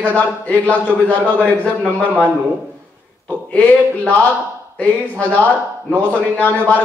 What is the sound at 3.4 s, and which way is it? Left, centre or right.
A man's voice, centre.